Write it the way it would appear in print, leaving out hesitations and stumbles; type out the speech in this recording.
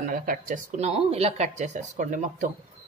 Cut చేసుకున్నాము. ఇలా cut చేసేసుకోండి మొత్తం.